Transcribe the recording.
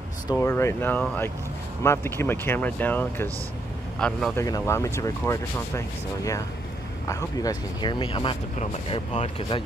Store right now. I might have to keep my camera down because I don't know if they're gonna allow me to record or something. So yeah, I hope you guys can hear me. I might have to put on my AirPod because that